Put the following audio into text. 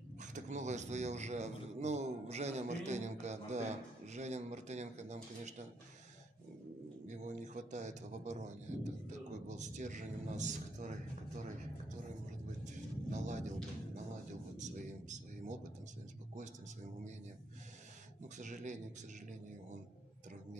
Так много, что я уже. Ну, Женя Мартыненко, да. Женя Мартыненко нам, конечно, его не хватает в обороне. Это такой был стержень у нас, который, может быть, наладил бы своим опытом, своим спокойствием, своим умением. Но, к сожалению, он травмирован.